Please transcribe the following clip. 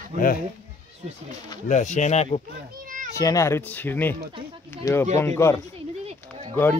ल सेनाहरू छिर्ने यो बङ्कर गढी।